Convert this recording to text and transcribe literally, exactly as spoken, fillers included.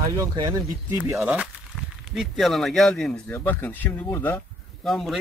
Naylon kayanın bittiği bir alan. Bittiği alana geldiğimizde bakın şimdi burada ben burayı